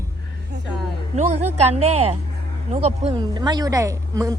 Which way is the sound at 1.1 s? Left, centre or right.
Right.